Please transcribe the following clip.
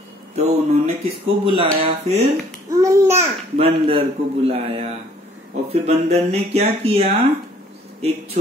तो उन्होंने किसको बुलाया फिर? मुन्ना। बंदर को बुलाया। और फिर बंदर ने क्या किया? एक।